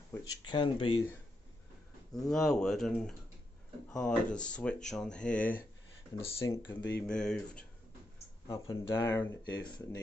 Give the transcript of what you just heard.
which can be lowered and higher. A switch on here, and the sink can be moved up and down if